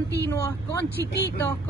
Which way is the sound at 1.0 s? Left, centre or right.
Left.